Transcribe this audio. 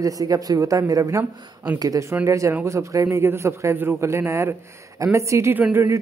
जैसे कि आप सभी पता है, मेरा भी नाम अंकित है। स्टूडेंट यार चैनल को सब्सक्राइब नहीं किया तो सब्सक्राइब जरूर कर लेना यार। MHCET 2022।